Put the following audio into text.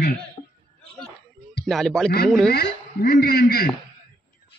4 பாலுக்கு 3. 3 ரன்கள்.